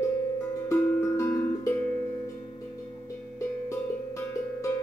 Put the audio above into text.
(no speech)